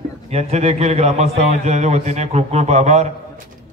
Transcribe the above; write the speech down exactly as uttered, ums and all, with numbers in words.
यांचे देखील ग्रामस्थांच्या वतीने खूप खूप आभार.